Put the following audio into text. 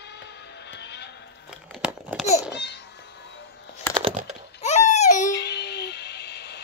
끝.